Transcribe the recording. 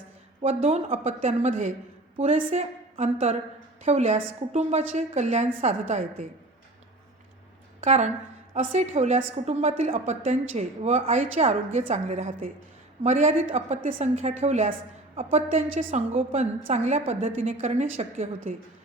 व दोन अपत्यांमध्ये पुरेसे अंतर ठेवल्यास कुटुंबाचे कल्याण साधता येते. कारण असे ठेवल्यास कुटुंबातील अपत्यांचे व आईचे आरोग्य चांगले राहते. मर्यादित अपत्य संख्या ठेवल्यास अपत्यांचे संगोपन चांगल्या पद्धतीने करणे शक्य होते.